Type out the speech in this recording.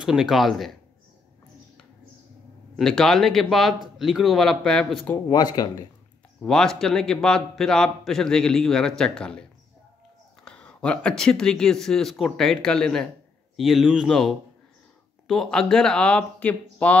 उसको निकाल दें। निकालने के बाद लिक्विड वाला पाइप इसको वॉश कर लें। वॉश करने के बाद फिर आप प्रेशर दे के लीक वगैरह चेक कर लें और अच्छे तरीके से इसको टाइट कर लेना है, ये लूज़ ना हो। तो अगर आपके पास।